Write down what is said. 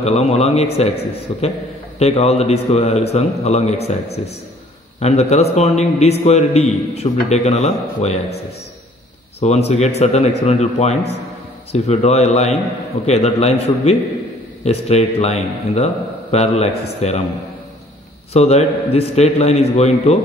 Column along x-axis. Okay, take all the d square values along x-axis, and the corresponding d square d should be taken along y-axis. So once you get certain experimental points, so if you draw a line, okay, that line should be a straight line in the parallel axis theorem, so that this straight line is going to